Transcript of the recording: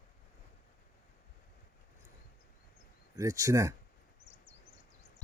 Reçine.